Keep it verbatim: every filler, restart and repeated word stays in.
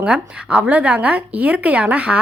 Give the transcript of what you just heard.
அவ்வளோதாங்க, இயற்கையான ஹேர்.